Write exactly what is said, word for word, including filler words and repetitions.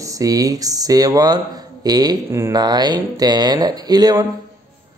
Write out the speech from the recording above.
Six, seven, eight, nine, ten, eleven.